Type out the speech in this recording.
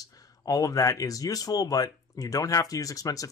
All of that is useful, but you don't have to use expensive.